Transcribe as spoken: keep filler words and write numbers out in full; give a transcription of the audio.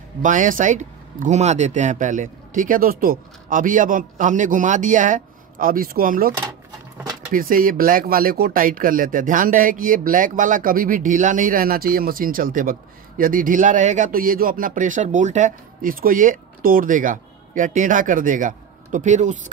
बाएं साइड घुमा देते हैं पहले। ठीक है दोस्तों, अभी अब हमने घुमा दिया है। अब इसको हम लोग फिर से ये ब्लैक वाले को टाइट कर लेते हैं। ध्यान रहे कि ये ब्लैक वाला कभी भी ढीला नहीं रहना चाहिए मशीन चलते वक्त। यदि ढीला रहेगा तो ये जो अपना प्रेशर बोल्ट है इसको ये तोड़ देगा या टेढ़ा कर देगा, तो फिर उस।